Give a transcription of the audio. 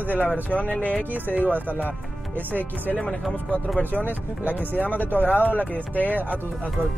Desde la versión LX, te digo, hasta la SXL manejamos cuatro versiones. La que sea más de tu agrado, la que esté a tu